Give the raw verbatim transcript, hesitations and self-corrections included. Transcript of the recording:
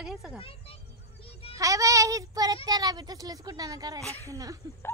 घ्यायचं का? Hi bye, हीच परत त्याला बी तसलंच कुठं करायला लागतं ना.